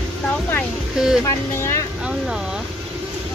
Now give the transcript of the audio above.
น้องใหม่ คือ มันเนื้อ เอาเหรอ